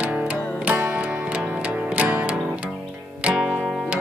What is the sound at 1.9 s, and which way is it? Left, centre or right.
Music, right.